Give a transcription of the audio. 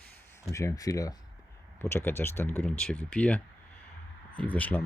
Musiałem chwilę poczekać, aż ten grunt się wypije i wyszła.